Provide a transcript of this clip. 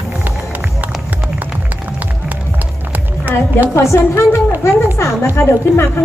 เดี๋ยวขอเชิญท่านทั้งสามนะคะเดี๋ยวขึ้นมาข้าง